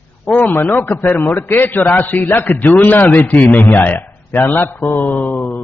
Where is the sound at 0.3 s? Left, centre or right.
Left.